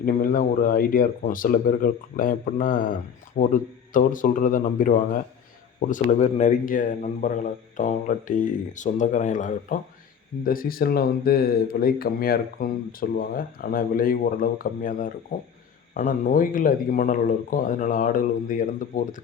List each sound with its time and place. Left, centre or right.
0.0 s speech: left